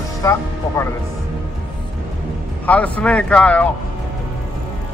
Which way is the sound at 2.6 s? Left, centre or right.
Centre.